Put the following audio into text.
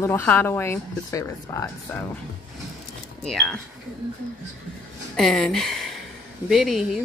Little hideaway, his favorite spot. So, yeah. And Biddy,